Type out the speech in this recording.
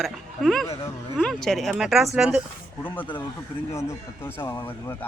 சரி, மெட்ராஸ்லேருந்து குடும்பத்தில் விட்டு பிரிஞ்சு வந்து 10 வருஷம்.